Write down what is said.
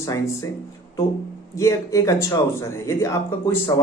Science से, तो ये एक अच्छा अवसर है। यदि आपका कोई सवाल।